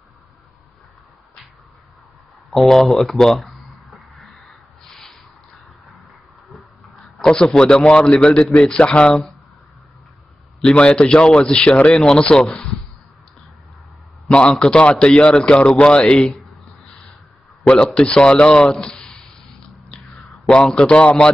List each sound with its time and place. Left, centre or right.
2.5 s a sound: centre
6.5 s a sound: centre
7.2 s speech: centre
10.6 s speech: centre
14.3 s speech: centre
16.2 s speech: centre
17.8 s speech: centre
20.1 s a sound: centre
20.6 s speech: centre